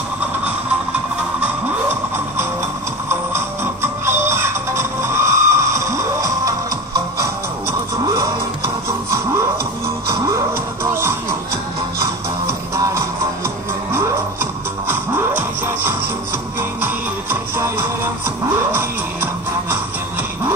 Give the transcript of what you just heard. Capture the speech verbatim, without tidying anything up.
摘下星星送给你，摘下月亮送给你，让它每天为你。